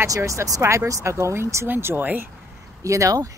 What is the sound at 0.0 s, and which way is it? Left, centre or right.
Speech, right.